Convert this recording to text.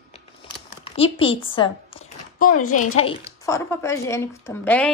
E pizza. Bom, gente, aí fora o papel higiênico também.